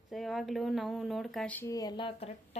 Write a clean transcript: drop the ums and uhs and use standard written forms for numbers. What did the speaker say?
So ಯಾವಾಗಲೂ ನಾವು ನೋಡಿ ಕಾಶಿ ಎಲ್ಲ ಕರೆಕ್ಟ್.